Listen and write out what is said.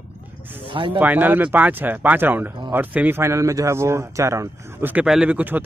Final में 5 है, 5 round. और सेमीफाइनल में जो है वो 4 राउंड। उसके पहले भी कुछ होता।